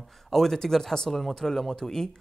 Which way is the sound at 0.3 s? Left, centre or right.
Centre.